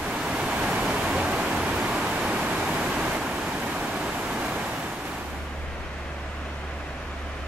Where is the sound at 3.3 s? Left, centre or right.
Centre.